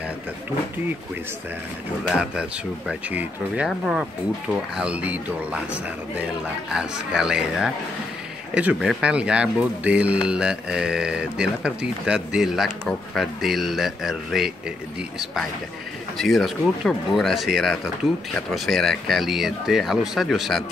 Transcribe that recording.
A tutti, questa giornata insomma ci troviamo appunto al Lido La Sardella a Scalea e insomma parliamo della partita della Coppa del Re di Spagna. Signor ascolto, buona serata a tutti, atmosfera caliente allo stadio.